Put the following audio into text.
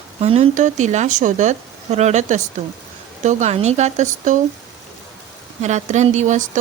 म्हणून तो तिला शोधत रडत असतो. तो गाणी गात असतो. रात्रंदिवस तो.